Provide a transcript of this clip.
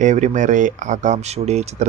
ഏവരുമേറെ ആകാംക്ഷയോടെ ചിത്രത്തിന്റെ.